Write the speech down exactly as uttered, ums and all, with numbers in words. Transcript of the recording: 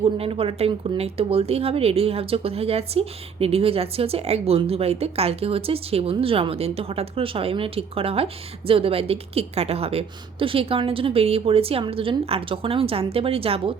Good night বলার time good night তো বলতেই হবে। রেডি হয়ে ভাবছো কোথায় যাচ্ছি? রেডি হয়ে যাচ্ছি হচ্ছে এক বন্ধু বাড়িতে। কালকে হচ্ছে সেই বন্ধু জন্মদিন, তো হঠাৎ করে সবাই মিলে ঠিক করা হয় যে ওদের বাড়িতে গিয়ে কেক কাটা হবে। তো সেই কারণের জন্য বেরিয়ে পড়েছি আমরা দুজন। আর যখন আমি জানতে পারি যাবো।